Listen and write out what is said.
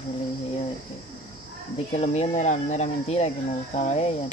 Le dije yo de que lo mío no era mentira, que me gustaba ella.